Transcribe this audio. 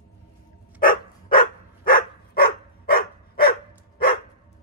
(no speech)